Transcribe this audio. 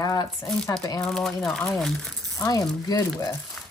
Cats, any type of animal, you know, I am good with.